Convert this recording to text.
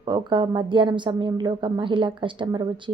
ఒక మధ్యాహ్నం సమయంలో ఒక మహిళ కస్టమర్ వచ్చి.